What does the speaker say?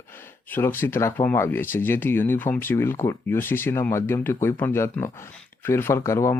સુરક્ષિત રાખવામાં આવ્યા છે, જેથી uniform civil code યુસીસીના માધ્યમથી કોઈપણ જાતનો ફેરફાર કરવામાં.